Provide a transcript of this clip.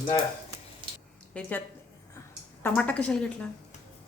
याच्यात टमाटा कशाला घेतला?